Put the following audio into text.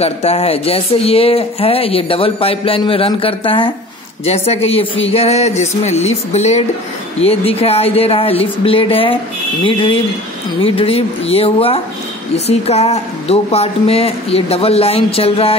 करता है। जैसे ये है, ये डबल पाइपलाइन में रन करता है। जैसा कि ये फिगर है जिसमें लीफ ब्लेड ये दिखाई दे रहा है, लीफ ब्लेड है, मिड रिब ये हुआ, इसी का दो पार्ट में ये डबल लाइन चल रहा है।